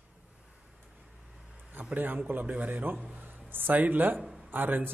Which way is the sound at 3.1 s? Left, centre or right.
Right.